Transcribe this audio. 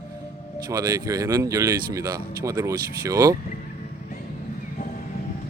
청와대 교회는 열려 있습니다. 청와대로 오십시오.